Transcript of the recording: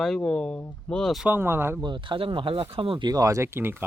아이고 뭐 수확만 뭐 타작만 할라 하면 비가 와제끼니까.